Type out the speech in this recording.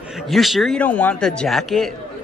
You sure you don't want the jacket?